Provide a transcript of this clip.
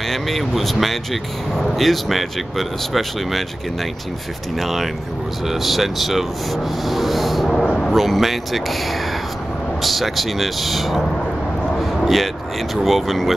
Miami was magic, is magic, but especially magic in 1959. There was a sense of romantic sexiness, yet interwoven with